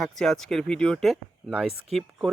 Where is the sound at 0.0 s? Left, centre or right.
Centre.